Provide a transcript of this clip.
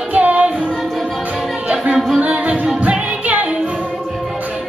Every rule I had you breaking.